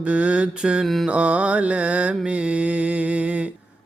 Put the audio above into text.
Bütün alemi.